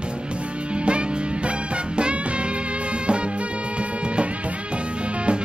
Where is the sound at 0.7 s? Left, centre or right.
Right.